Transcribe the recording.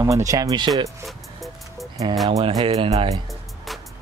Win the championship, and I went ahead and I